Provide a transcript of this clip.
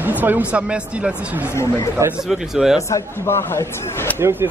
Die zwei Jungs haben mehr Stil als ich in diesem Moment gerade. Es ist wirklich so, ja. Das ist halt die Wahrheit. Jungs, ihr